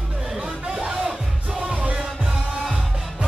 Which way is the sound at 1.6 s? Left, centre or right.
Right.